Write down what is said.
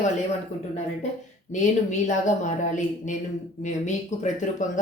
వాళ్ళు ఏమనుకుంటున్నారంటే, నేను మీలాగా మారాలి, నేను మీకు ప్రతిరూపంగా.